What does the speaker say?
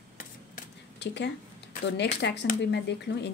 ठीक है, तो नेक्स्ट एक्शन भी मैं देख लूँ।